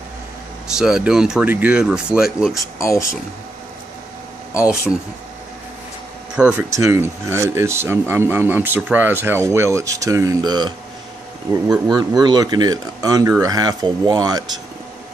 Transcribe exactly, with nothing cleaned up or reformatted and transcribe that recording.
It's uh, doing pretty good. Reflect looks awesome. Awesome. Perfect tune. It's I'm I'm I'm surprised how well it's tuned. Uh, we're we're we're looking at under a half a watt.